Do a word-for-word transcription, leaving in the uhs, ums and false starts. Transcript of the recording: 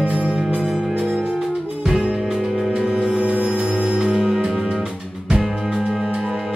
(no speech)